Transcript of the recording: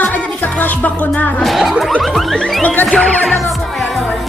Akin, ika-crush back ko na. Magka-jowa lang ako kaya naman.